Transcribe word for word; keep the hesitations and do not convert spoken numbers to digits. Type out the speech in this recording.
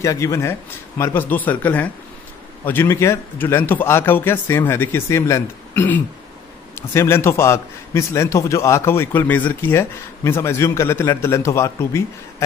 क्या गिवन है, हमारे पास दो सर्कल हैं और जिनमें क्या है, जो length of arc है वो क्या सेम है। देखिए same length same length of arc means length of जो आर्क है वो इक्वल मेजर की है। मींस हम एज्यूम कर लेते हैं let the length of arc to be.